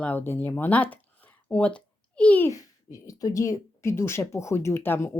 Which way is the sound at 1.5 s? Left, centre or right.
Centre.